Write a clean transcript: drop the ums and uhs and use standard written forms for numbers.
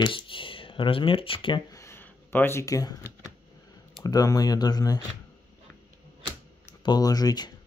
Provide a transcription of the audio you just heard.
Есть размерчики, пазики, куда мы ее должны положить.